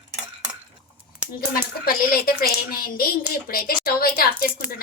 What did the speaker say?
ఇంకా మనకు పల్లీలు అయితే ఫ్రై అయినాయండి. ఇంకా ఇప్పుడైతే స్టవ్ అయితే ఆఫ్ చేసుకుంటున్నాను.